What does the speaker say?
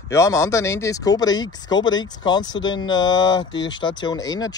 Ja, am anderen Ende ist Cobra X. Cobra X kannst du die Station Energy.